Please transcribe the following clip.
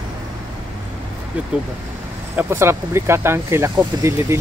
YouTube. Dopo sarà pubblicata anche la copia delle